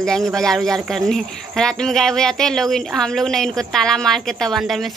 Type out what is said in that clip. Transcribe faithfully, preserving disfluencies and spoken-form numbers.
जाएंगे बाजार उजार करने। रात में गायब हो जाते हैं लोग, हम लोग ना इनको ताला मार के तब अंदर में।